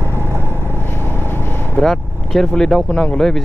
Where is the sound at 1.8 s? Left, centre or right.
Centre.